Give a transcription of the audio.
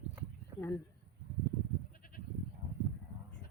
Yan.